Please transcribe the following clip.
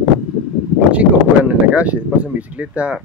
Los chicos juegan en la calle, pasan bicicleta.